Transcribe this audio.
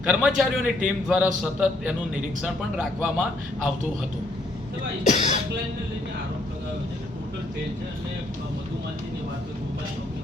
કર્મચારીઓની ટીમ દ્વારા સતત એનું નિરીક્ષણ પણ રાખવામાં આવતું હતું. સાહેબ, આ ઈસ્ટર્ન પાઇપલાઇનને લઈને આરોપ લગાવ્યો છે કે ટોટલ ફેલ છે અને મધુમાલતીની વાત હોય, ગોપાલ ચોકની.